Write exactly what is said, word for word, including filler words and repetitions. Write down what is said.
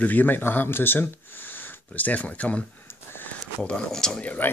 Review might not happen too soon, but it's definitely coming. Hold on, I'll turn you around.